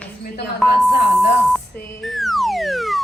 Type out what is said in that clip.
मी तर माझं झालं. से.